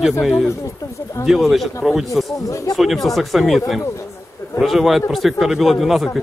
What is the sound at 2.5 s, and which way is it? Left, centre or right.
Speech, left.